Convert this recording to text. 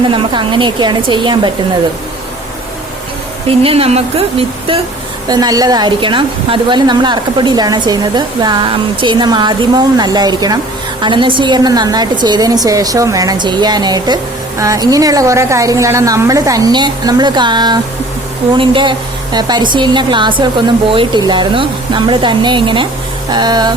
നമുക്ക് അങ്ങനെയൊക്കെയാണ് ചെയ്യാൻ പറ്റുന്നത്. പിന്നെ നമുക്ക് വിത്ത് നല്ലതായിരിക്കണം. അതുപോലെ നമ്മൾ അറക്കപ്പൊടിയിലാണ് ചെയ്യുന്നത്. ചെയ്യുന്ന മാധ്യമവും നല്ലതായിരിക്കണം. അണുനശീകരണം നന്നായിട്ട് ചെയ്തതിന് ശേഷവും വേണം ചെയ്യാനായിട്ട്. ഇങ്ങനെയുള്ള കുറേ കാര്യങ്ങളാണ് നമ്മൾ തന്നെ. നമ്മൾ കൂണിന്റെ പരിശീലന ക്ലാസ്സുകൾക്കൊന്നും പോയിട്ടില്ലായിരുന്നു. നമ്മൾ തന്നെ ഇങ്ങനെ.